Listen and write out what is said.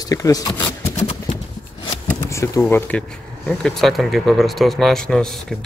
Stiklis. Šitų, vat kaip, nu, kaip sakant, kaip paprastos mašinos, kaip.